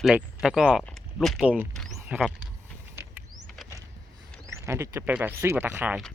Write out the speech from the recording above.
เหล็กแล้วก็ลูกกรงนะครับ อันนี้จะเป็นแบบซี่บัตตาคาย